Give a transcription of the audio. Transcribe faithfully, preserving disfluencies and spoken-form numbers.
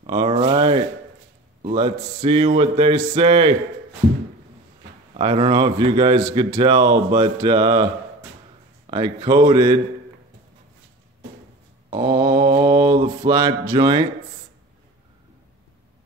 All right, let's see what they say. I don't know if you guys could tell, but uh, I coated all the flat joints.